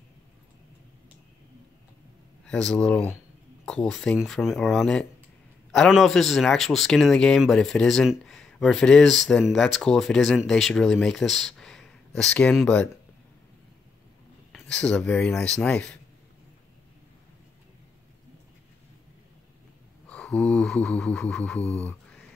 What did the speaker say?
Has a little cool thing from it or on it. I don't know if this is an actual skin in the game, but if it isn't, or if it is, then that's cool. If it isn't, they should really make this a skin, but this is a very nice knife. Ooh.